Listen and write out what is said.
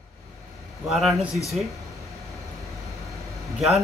वाराणसी से ज्ञान।